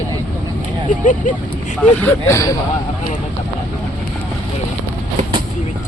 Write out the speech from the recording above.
บอกว่าถ้ารถมาจับไม่ได้